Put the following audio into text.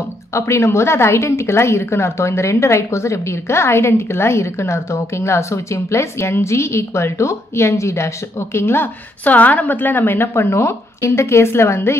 அப்படின்னும் போது அது ஐடென்டிக்கலாக இருக்குன்னு அர்த்தம். இந்த ரெண்டு ரைட் கோசட் எப்படி இருக்கு? ஐடென்டிக்கலாக இருக்குன்னு அர்த்தம். ஓகேங்களா? So which implies NG equal to NG dash. ஓகேங்களா? ஸோ ஆரம்பத்தில் நம்ம என்ன பண்ணோம்? இந்த கேஸில் வந்து